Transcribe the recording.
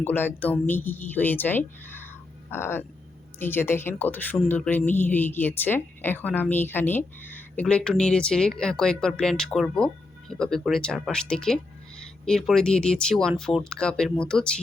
গুলো একদম মিহি হয়ে যায়। এই যে দেখেন কত সুন্দর করে মিহি হয়ে গিয়েছে। এখন আমি এখানে এগুলো একটু নেড়ে চেড়ে কয়েকবার ব্লেন্ড করব এভাবে করে চারপাশ থেকে। এরপরে দিয়ে দিয়েছি 1/4 কাপের মতো।